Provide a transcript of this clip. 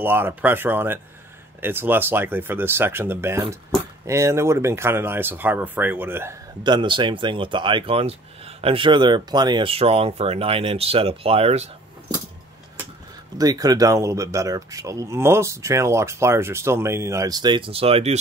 A lot of pressure on it. It's less likely for this section to bend. And it would have been kind of nice if Harbor Freight would have done the same thing with the icons. I'm sure they're plenty as strong for a 9-inch set of pliers. They could have done a little bit better. Most of Channellocks pliers are still made in the United States, and so I do